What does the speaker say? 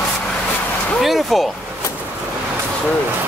Beautiful. Sure.